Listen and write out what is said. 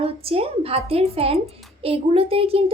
হচ্ছে ভাতের ফ্যান, এগুলোতেই কিন্তু।